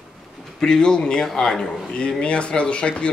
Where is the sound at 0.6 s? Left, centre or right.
Centre.